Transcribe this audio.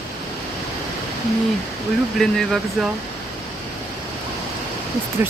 Мій улюблений вокзал.